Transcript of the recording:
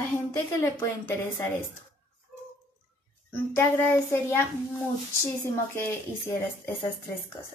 Gente que le puede interesar esto. Te agradecería muchísimo que hicieras esas tres cosas.